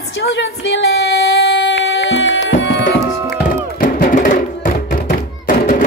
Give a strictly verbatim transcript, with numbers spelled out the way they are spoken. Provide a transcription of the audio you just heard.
Children's Village!